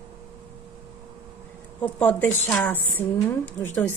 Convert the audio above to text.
Ou pode deixar assim, os dois.